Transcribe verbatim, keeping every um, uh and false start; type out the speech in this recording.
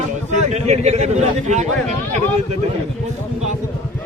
এটা।